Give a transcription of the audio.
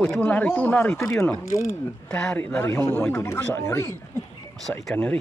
Itu nari, itu nari, itu dia no. Tarik lari. Oh, itu dia besaknya, Ri. Besak ikannya, Ri.